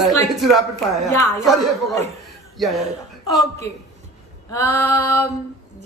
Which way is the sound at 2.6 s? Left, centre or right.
Centre.